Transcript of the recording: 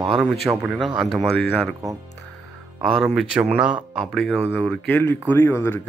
ஆரம்பித்தோம் அப்படின்னா அந்த மாதிரி தான் இருக்கும். ஆரம்பித்தோம்னா அப்படிங்கிற ஒரு கேள்விக்குறி வந்திருக்கு.